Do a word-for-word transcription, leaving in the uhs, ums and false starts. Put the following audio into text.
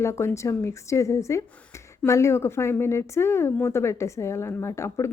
ఇలా కొంచెం మిక్స్ చేసేసి మళ్ళీ ఒక ఫైవ్ మినిట్స్ మూత పెట్టేసేయాలన్నమాట. అప్పుడు.